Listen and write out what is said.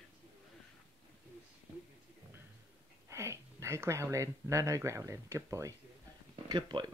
Hey, no growling. No, no growling. Good boy. Good boy.